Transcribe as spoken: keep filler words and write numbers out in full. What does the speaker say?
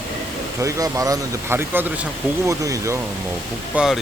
저희가 말하는 이제 바리과들이 참 고급 어종이죠. 뭐 북바리.